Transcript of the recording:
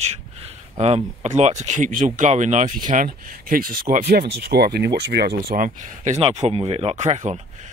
I'd like to keep you all going though, if you can. Keep subscribed. If you haven't subscribed and you watch the videos all the time, there's no problem with it. Like, crack on.